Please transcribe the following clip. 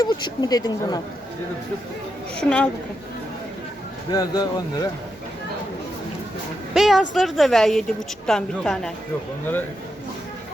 Buçuk mu dedin buna? 7,5. Şunu al bakalım. Biraz da 10 lira. Beyazları da ver 7,5'tan bir Yok, tane. Yok onlara.